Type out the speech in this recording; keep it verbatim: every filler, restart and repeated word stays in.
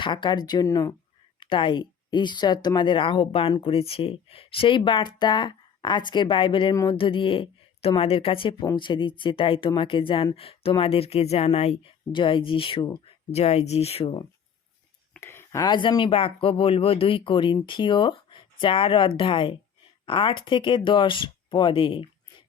থাকার জন্য তাই ঈশ্বর তোমাদের আহ্বান করেছে। সেই বার্তা আজকের বাইবেলের মধ্য দিয়ে তোমাদের কাছে পৌঁছে দিচ্ছে। তাই তোমাকে জান তোমাদেরকে জানাই জয় যিশু, জয় যিশু। আজ আমি বাক্য বলবো দুই করিন্থীয় চার অধ্যায় আট থেকে দশ পদে।